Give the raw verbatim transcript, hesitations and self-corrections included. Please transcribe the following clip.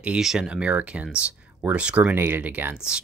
Asian Americans were discriminated against.